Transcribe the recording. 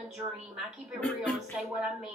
Dream. I keep it real and say what I mean.